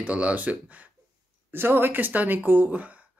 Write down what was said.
Se on oikeastaan niinku.